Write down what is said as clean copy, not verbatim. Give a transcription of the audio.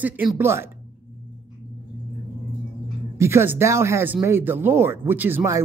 In blood. Because thou hast made the Lord, which is my